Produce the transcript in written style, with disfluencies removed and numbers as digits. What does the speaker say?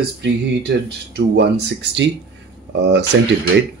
Is preheated to 160 centigrade.